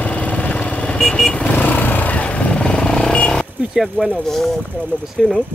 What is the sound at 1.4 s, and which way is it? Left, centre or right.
Vehicle, left.